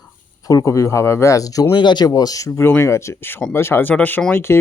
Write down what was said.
ফুলকপি ভাপা, ব্যাস জমে গেছে বস, জমে গেছে। সন্ধ্যা 6:30টার সময় খেয়ে।